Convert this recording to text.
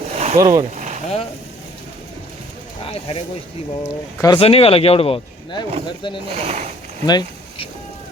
बरोबर आहे. हा? काय खऱ्या गोष्टी भाऊ. खर्च निघाला की एवढं भावात? नाही भाऊ, खर्च नाही निघाला. नाही.